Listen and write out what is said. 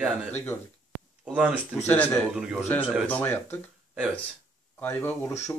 Yani gördük. Olağanüstü bir gelişme olduğunu gördünüz. Bu sene de budama yaptık. Evet. Ayva oluşum.